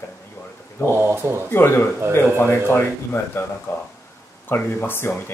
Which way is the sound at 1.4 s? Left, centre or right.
Left.